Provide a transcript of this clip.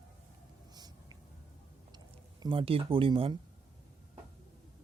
মাটির পরিমাণ।